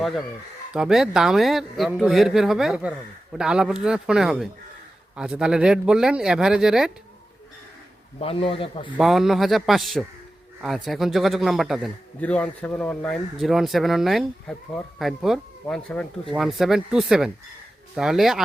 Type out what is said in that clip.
পাওয়া যাবে। তবে দামের একটু হেরফের হবে। হেরফের হবে। ওটা আলাপ আলোচনা ফোনে হবে। আচ্ছা, তাহলে রেট বললেন, অ্যাভারেজের রেট 52,500। 52,500। আচ্ছা, এখন যোগাযোগ নাম্বারটা দেন। 01719। 01719। 54। 54। 172। 1727। তাহলে।